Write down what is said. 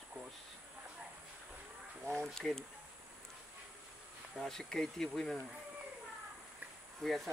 Kos. Wauneki irasi keidi pwe me wiahda.